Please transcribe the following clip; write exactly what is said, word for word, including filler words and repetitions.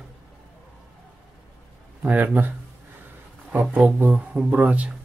Наверное, попробую убрать.